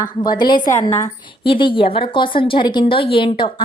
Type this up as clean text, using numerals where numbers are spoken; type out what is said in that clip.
వదిలేసే అన్నా, ఇది ఎవరి కోసం జరిగిందో ఏంటో.